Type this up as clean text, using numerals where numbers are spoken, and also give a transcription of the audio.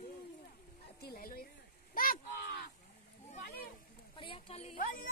अथी ले लो।